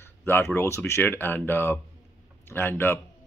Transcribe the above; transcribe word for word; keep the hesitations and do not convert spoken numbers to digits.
That would also be shared, and uh, and uh,